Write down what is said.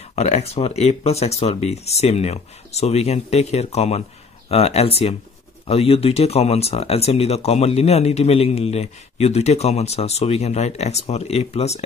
Or x power a plus x power b same नै हो। So we can take here common LCM. अब यो दुइटै कमन छ, LCM लिँदा कमन लिने अनि रिमेनिङ लिने, यो दुइटै कमन छ। So we can write x power a plus.